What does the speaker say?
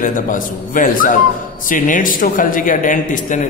તપાસવું. વેલ, સારું. She needs to ખાલી જગ્યા dentist. તેને.